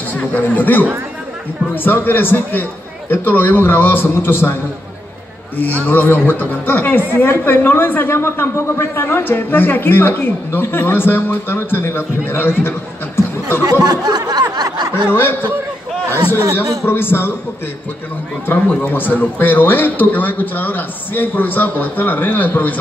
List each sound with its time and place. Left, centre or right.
0.1 s speech: left
5.6 s speech: left
13.7 s a sound: right
15.0 s speech: left
16.8 s speech: left
18.7 s speech: left